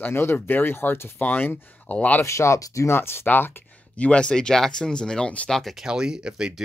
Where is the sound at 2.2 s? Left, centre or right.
Left.